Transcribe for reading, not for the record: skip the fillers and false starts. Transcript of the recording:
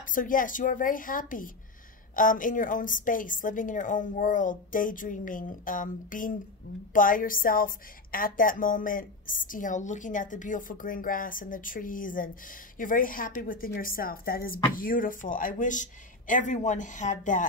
So yes, you are very happy in your own space, living in your own world, daydreaming, being by yourself at that moment, you know, looking at the beautiful green grass and the trees, and you're very happy within yourself. That is beautiful. I wish everyone had that.